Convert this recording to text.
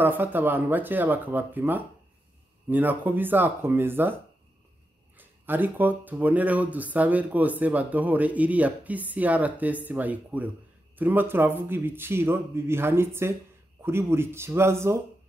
Barafata abantu bakeya bakabapima, ni nako bizakomeza. Ariko tubonereho dusabe rwose badohore iriya PCR test bayikureho. Turimo turavuga ibiciro bihanitse kuri buri kibazo.